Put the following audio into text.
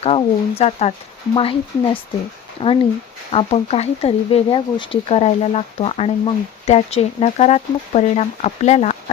का होऊन जातात माहीत नसते आणि आपण काहीतरी वेगळ्या गोष्टी करायला लागतो आणि मग त्याचे नकारात्मक परिणाम आपल्याला.